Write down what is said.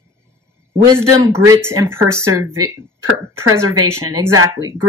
Wisdom, grit, and preservation. Exactly.